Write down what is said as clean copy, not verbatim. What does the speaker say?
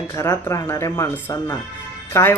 घरात राहणाऱ्या माणसांना काय?